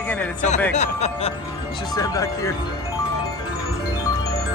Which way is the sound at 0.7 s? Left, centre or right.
Centre.